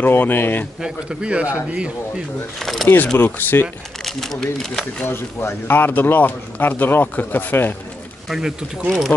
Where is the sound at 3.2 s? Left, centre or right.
Left.